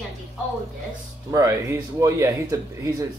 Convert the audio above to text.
The oldest. Right. He's well, yeah. He's a.